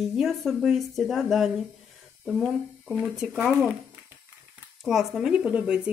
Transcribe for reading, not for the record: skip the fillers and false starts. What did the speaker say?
Її особисті, да, дані. Тому, кому цікаво, класно, мені подобається.